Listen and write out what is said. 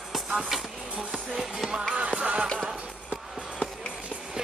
Assim você me mata.